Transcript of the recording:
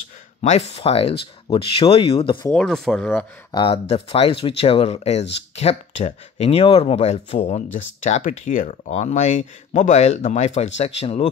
My files would show you the folder for the files whichever is kept in your mobile phone. Just tap it here. On my mobile, the my file section.